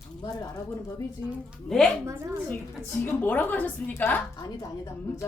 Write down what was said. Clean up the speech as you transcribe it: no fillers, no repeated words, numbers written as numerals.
정말을 알아보는 법이지. 네? 지금 뭐라고 하셨습니까? 아니다 아니다. 혼자.